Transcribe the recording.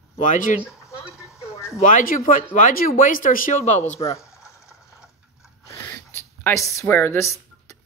Why'd you waste our shield bubbles, bro? I swear, this...